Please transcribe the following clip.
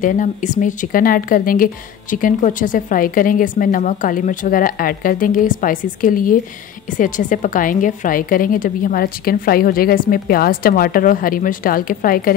Then हम इसमें chicken add कर देंगे। चिकन को अच्छे से फ्राई करेंगे। इसमें नमक, काली मिर्च वगैरह ऐड कर देंगे स्पाइसेस के लिए। इसे अच्छे से पकाएंगे, फ्राई करेंगे। जब ये हमारा चिकन फ्राई हो जाएगा, इसमें प्याज, टमाटर और हरी मिर्च डाल के फ्राई करेंगे।